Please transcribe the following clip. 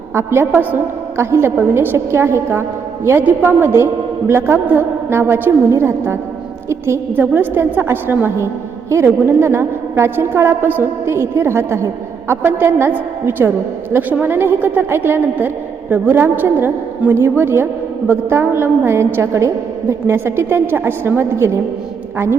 आपल्यापासून काही लपविणे शक्य आहे का? या द्वीपामध्ये बल्काब्ध नावाचे मुनी राहतात. इथे जवळच त्यांचा आश्रम आहे. हे रघुनंदना, प्राचीन काळापासून ते इथे राहत आहेत. आपण त्यांनाच विचारू. लक्ष्मणाने हे कथन ऐकल्यानंतर प्रभू रामचंद्र मुनिवर्य बगतालंब यांच्याकडे भेटण्यासाठी त्यांच्या आश्रमात गेले आणि.